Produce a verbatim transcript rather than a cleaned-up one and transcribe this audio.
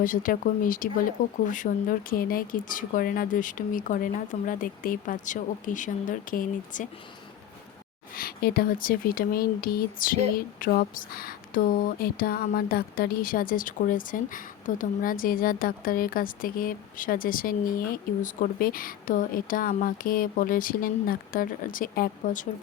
ওষুধটা খুব মিষ্টি বলে ও খুব সুন্দর খেয়ে নেয়, কিচ্ছু করে না, দুষ্টুমি করে না। তোমরা দেখতেই পাচ্ছ ও কী সুন্দর খেয়ে নিচ্ছে। এটা হচ্ছে vitamin D three drops. তো এটা আমার ডাক্তারই সাজেস্ট করেছেন। তো তোমরা যে যার ডাক্তারের কাছ থেকে সাজেশন নিয়ে ইউজ করবে। তো এটা আমাকে বলেছিলেন ডাক্তার যে এক বছর।